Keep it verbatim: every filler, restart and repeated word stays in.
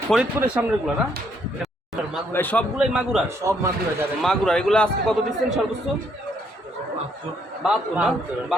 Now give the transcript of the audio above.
ফরিদপুরের সামনের গুলো না? এই সবগুলাই মাগুরার? সব মাগুরা যাবে। মাগুরা। এগুলো আজকে কত দিচ্ছেন সর্বোচ্চ? বাহাত্তর না?